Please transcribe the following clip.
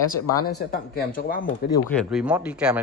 Em sẽ bán, em sẽ tặng kèm cho các bác một cái điều khiển remote đi kèm này.